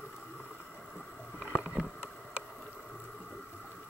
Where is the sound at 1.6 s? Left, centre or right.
Centre.